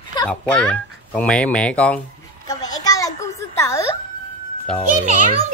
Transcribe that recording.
Đọc quá vậy. Còn mẹ con? Còn mẹ con là cung sư tử. Trời ơi.